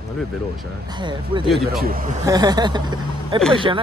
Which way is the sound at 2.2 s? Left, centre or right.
Centre.